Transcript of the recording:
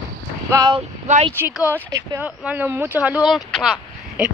Bye, bye chicos, espero, mando muchos saludos.